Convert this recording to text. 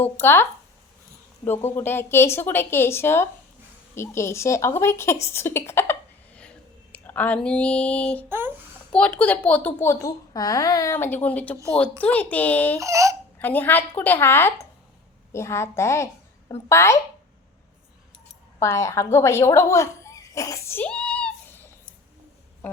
डोका, डोकं कुठे आहे? केस कुठे? केस, ही केस आहे. अगं बाई, केस आहे का? आणि पोट कुठे? पोतू, पोतू. हा, म्हणजे गुंडीचं पोतू आहे ते. आणि हात कुठे? हात, हे हात आहे. आणि पाय, पाय. अगं बाई, एवढं वर. शी.